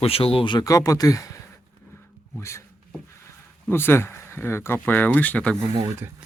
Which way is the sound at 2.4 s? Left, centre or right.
Left.